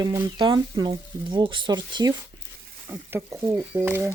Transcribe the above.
Ремонтантну двох сортів. Таку у